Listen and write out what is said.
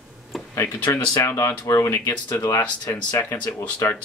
Now you can turn the sound on to where when it gets to the last 10 seconds it will start